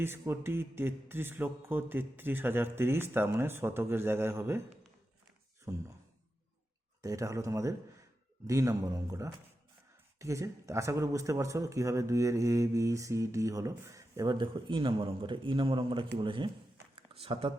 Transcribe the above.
30,33,33,030, তার মানে শতকের জায়গায় হবে 0। তো এটা হলো তোমাদের ডি নম্বর অঙ্কটা, ঠিক আছে? তো আশা করি বুঝতে পারছো কীভাবে দুইয়ের A B C D হলো। এবার দেখো ই নম্বর অঙ্কটা। ই নম্বর অঙ্কটা কী বলেছে? 77।